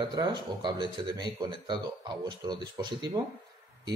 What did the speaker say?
Atrás o cable HDMI conectado a vuestro dispositivo y